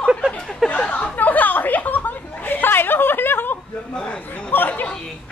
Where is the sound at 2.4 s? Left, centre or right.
Left.